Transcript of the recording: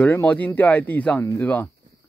有人毛巾掉在地上，你知道吧？